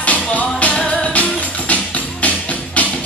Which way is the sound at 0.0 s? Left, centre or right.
Left.